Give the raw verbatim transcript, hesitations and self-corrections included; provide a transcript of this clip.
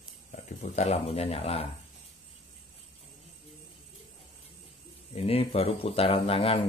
Kalau diputar lampunya nyala. Ini baru putaran tangan.